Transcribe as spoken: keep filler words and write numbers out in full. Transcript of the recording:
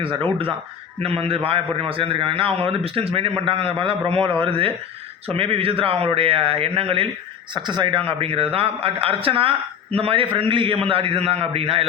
Doubt தான். இன்னும் வந்து மாயா பூர்ணிமா சேர்ந்துருக்காங்கன்னா அவங்க வந்து டிஸ்டன்ஸ் மெயின்டைன் பண்ணிட்டாங்கிற மாதிரி தான் ப்ரொமோவில் வருது. ஸோ மேபி விசித்ரா அவங்களுடைய எண்ணங்களில் சக்ஸஸ் ஆகிட்டாங்க அப்படிங்கிறது தான். அட் அர்ச்சனா இந்த மாதிரி ஃப்ரெண்ட்லி கேம் வந்து ஆடிட்டு இருந்தாங்க அப்படின்னா.